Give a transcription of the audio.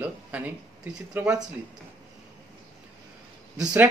आणि ते चित्र वाचलीत. दुसऱ्या.